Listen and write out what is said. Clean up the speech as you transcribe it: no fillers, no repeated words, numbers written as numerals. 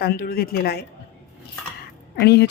तांदूळ घेतलेला आहे आणि.